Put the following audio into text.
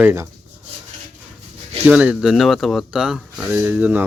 না। কি মানে ধন্যবাদ ভর্তা আর এই জন্য।